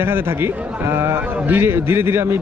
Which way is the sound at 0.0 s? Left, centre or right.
Right.